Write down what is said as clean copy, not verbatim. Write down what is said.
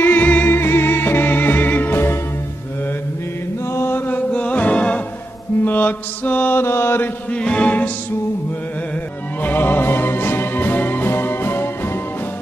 Δεν είναι αργά να ξαναρχίσουμε μαζί.